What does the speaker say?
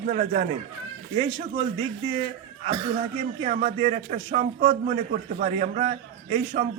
আপনারা জানেন। এই সকল দিক দিয়ে আব্দুল হাকিমকে আমাদের একটা সম্পদ মনে করতে পারি আমরা। এই সম্পদ।